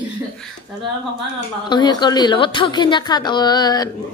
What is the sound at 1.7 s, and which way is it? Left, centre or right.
A woman's voice, centre.